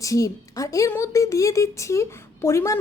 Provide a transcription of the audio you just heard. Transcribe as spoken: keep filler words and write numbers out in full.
আর এর মধ্যে দিয়ে দিচ্ছি পরিমাণ।